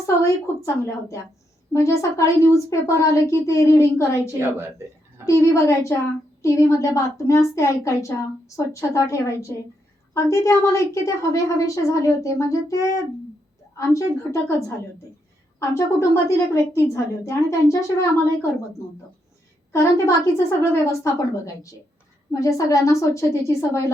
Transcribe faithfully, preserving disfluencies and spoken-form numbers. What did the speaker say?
सवयी खूप चांगल्या होत्या. म्हणजे सकाळी न्यूजपेपर आले की ते रीडिंग करायचे. क्या बात है! हा. टीव्ही बघायच्या, टीव्ही मधल्या बातम्याच ते ऐकायच्या, स्वच्छता ठेवायचे. अगदी ते आम्हाला इतके ते हवे हवेशे झाले होते, म्हणजे ते आमचे घटकच झाले होते, आमच्या कुटुंबातील एक व्यक्तीच झाले होते आणि त्यांच्याशिवाय आम्हालाही करमत नव्हतं, कारण ते बाकीचं सगळं व्यवस्थापन बघायचे. म्हणजे सगळ्यांना स्वच्छतेची सवय.